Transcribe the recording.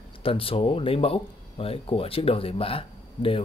Tần số lấy mẫu đấy, của chiếc đầu giải mã đều.